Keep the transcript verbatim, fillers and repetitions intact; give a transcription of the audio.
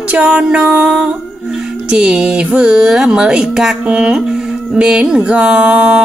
Cho no, chỉ vừa mới cắt bên gò.